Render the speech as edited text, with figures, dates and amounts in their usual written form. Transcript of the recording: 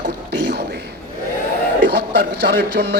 করতেই হবে। এই হত্যার বিচারের জন্য।